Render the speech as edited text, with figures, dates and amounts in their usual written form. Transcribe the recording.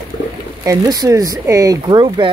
And this is a grow bag.